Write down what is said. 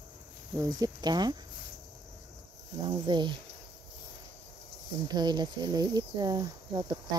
Rồi giết cá mang về, đồng thời là sẽ lấy ít rau tập tà.